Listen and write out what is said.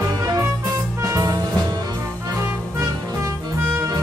(no speech)